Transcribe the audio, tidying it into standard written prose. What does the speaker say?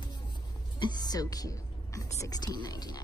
It's so cute. It's $16.99.